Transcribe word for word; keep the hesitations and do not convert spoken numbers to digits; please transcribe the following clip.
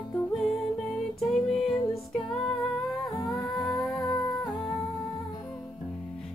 The wind, baby, take me in the sky.